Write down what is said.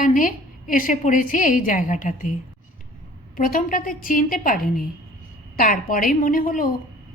এসে পড়েছি এই জায়গাটাতে। প্রথমটাতে চিনতে পারিনি, তারপরেই মনে হলো।